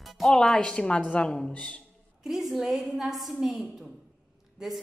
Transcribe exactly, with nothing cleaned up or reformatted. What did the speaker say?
Olá, estimados alunos. Crisleide Nascimento.